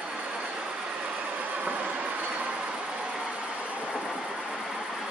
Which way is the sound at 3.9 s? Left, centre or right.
Centre.